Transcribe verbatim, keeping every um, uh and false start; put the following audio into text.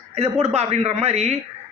இதை போடுப்பா அப்படின்ற மாதிரி.